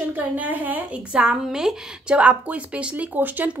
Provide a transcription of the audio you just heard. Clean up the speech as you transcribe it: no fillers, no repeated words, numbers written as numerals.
करना है एग्जाम में जब आपको स्पेशली क्वेश्चन।